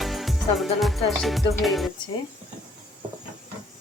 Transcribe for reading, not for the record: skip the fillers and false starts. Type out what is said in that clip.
সাবুদানাটা সিদ্ধ হয়ে গেছে।